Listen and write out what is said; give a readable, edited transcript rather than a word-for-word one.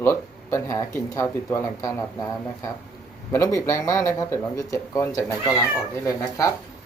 ลดปัญหากลิ่นคาวติดตัวหลังการอาบน้ำนะครับไม่ต้องบีบแรงมากนะครับเดี๋ยวน้องจะเจ็บก้นจากนั้นก็ล้างออกได้เลยนะครับ